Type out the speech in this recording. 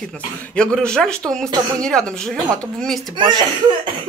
Фитнес. Я говорю, жаль, что мы с тобой не рядом живем, а то бы вместе пошли.